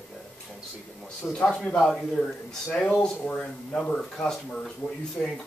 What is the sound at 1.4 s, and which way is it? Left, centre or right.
Speech, centre.